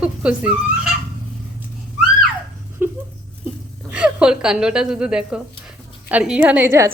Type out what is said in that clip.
খুব খুশি। ওর কাণ্ডটা শুধু দেখো। আর ইহান এই যে।